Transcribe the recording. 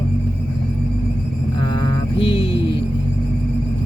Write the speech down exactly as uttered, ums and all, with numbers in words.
อ่าพี่